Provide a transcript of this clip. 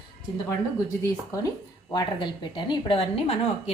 చింతపండు గుజ్జు తీసుకొని వాటర్ కలిపి పెట్టాను. ఇప్పుడు అవన్నీ మనం ఒక